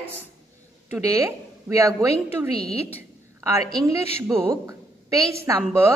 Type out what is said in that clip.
Today we are going to read our English book, page number